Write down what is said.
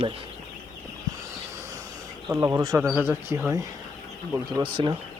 নাই। আল্লাহ ভরসা, দেখা যাক কী হয়, বলতে পারছি না।